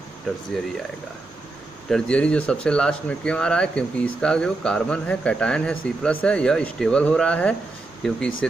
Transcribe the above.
Tertiary आएगा। Tertiary जो सबसे लास्ट में क्यों आ रहा है, क्योंकि इसका जो कार्बन है, कैटायन है, C+ है, यह स्टेबल हो रहा है, क्योंकि इससे।